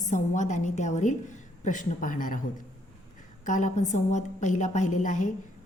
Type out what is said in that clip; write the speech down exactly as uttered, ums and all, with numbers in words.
संवाद आणि त्यावरील प्रश्न पाहणार आहोत. काल आपण संवाद पहिला पाहिलेला आहे.